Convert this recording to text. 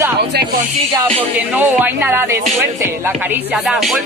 No se consiga porque no hay nada de suerte. La caricia da golpe.